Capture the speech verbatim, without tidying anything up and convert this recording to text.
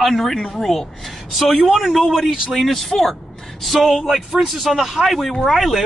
Unwritten rule. So you want to know what each lane is for. So, like for instance, on the highway where I live,